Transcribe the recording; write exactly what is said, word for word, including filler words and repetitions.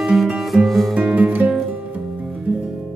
(no speech)